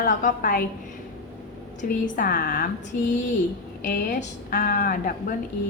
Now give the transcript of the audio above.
เราก็ไป 3 THREE.